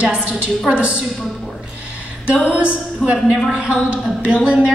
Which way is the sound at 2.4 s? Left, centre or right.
Right.